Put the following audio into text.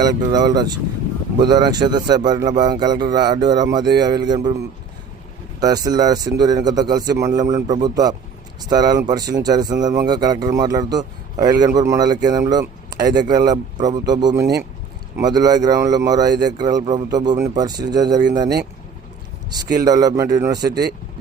Collector Rahul Raj. బుధవారం క్షేత్రస్థాయి పర్యటనలో భాగంగా కలెక్టర్ ఆర్డీఓ రమాదేవి, హవేలిఘన్పూర్ తహసీల్దార్ సింధు రేణుకతో కలిసి మండలంలోని ప్రభుత్వ స్థలాలను పరిశీలించారు. ఈ సందర్భంగా కలెక్టర్ మాట్లాడుతూ హవేలిఘన్పూర్ మండల కేంద్రంలో 5 ఎకరాల ప్రభుత్వ భూమిని, మధులాయి గ్రామంలో మరో 5 ఎకరాల ప్రభుత్వ భూమిని పరిశీలించడం జరిగిందని, skill development university.